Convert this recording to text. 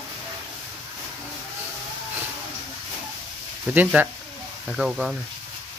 Mày tin ta? Ako ko na.